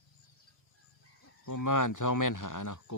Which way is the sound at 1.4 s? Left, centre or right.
Left.